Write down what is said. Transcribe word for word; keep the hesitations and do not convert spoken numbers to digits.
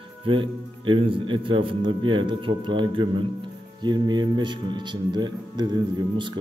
Ve evinizin etrafında bir yerde toprağa gömün. yirmi yirmi beş gün içinde dediğiniz gibi muska